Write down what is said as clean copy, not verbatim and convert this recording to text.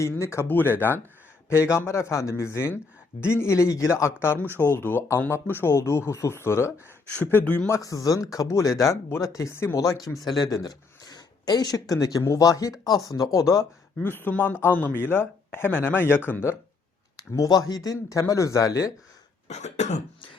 Dinini kabul eden, Peygamber Efendimizin din ile ilgili aktarmış olduğu, anlatmış olduğu hususları şüphe duymaksızın kabul eden, buna teslim olan kimselere denir. E şıkkındaki muvahhid aslında o da Müslüman anlamıyla hemen hemen yakındır. Muvahhidin temel özelliği